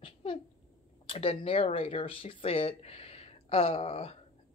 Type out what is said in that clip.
The narrator, she said,